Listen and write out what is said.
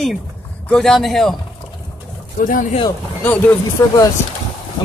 Go down the hill. Go down the hill. No, dude, you first.